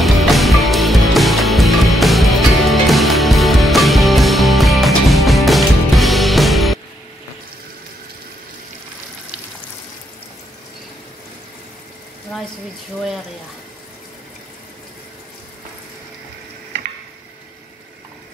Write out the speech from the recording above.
Rice with شويريا.